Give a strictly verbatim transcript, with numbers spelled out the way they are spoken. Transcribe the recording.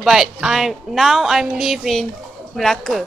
But I'm now I'm live in Melaka.